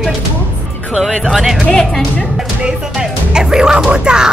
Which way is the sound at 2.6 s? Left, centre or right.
Centre.